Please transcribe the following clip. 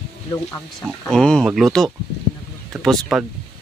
Lungag sa Magluto. Tapos pag